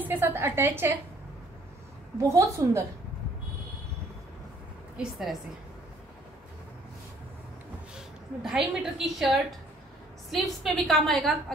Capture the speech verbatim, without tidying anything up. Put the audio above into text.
इसके साथ अटैच है, बहुत सुंदर इस तरह से। ढाई मीटर की शर्ट, स्लीव्स पे भी काम आएगा।